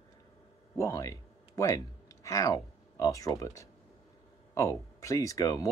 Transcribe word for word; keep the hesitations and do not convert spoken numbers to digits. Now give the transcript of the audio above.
Why? When? How? Asked Robert. Oh, please go and watch.